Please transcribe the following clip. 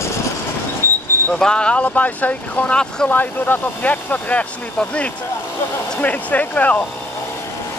We waren allebei zeker gewoon afgeleid door dat object wat rechts liep, of niet? Tenminste, ik wel.